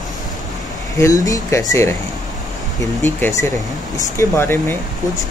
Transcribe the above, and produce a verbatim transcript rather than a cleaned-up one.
Healthy कैसे रहें, healthy कैसे रहें, इसके बारे में कुछ।